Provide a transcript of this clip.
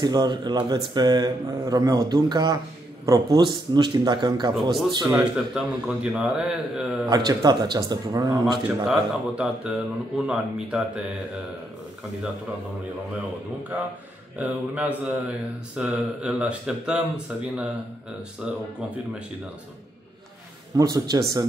Îl aveți pe Romeo Dunca, propus, nu știm dacă încă a fost și... Îl așteptăm în continuare. Acceptat această propunere, am acceptat, am votat în unanimitate candidatura domnului Romeo Dunca. Urmează să îl așteptăm să vină să o confirme și dânsul. Mult succes în